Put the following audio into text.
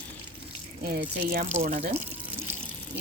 ചെയ്യാൻ പോണത്.